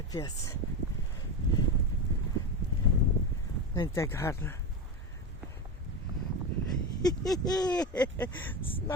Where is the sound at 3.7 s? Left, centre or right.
Centre.